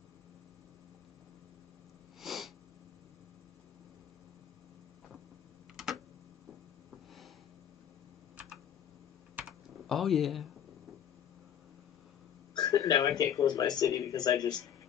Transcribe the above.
Oh yeah. Now I can't close my city because I just